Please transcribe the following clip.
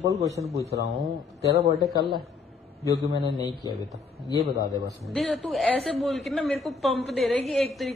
Simple question पूछ रहा हूँ, तेरा बर्थडे कल है जो कि मैंने नहीं किया अभी तक, ये बता दे बस मुझे। देख, तू ऐसे बोल के ना मेरे को पंप दे रहा है कि एक तरीके।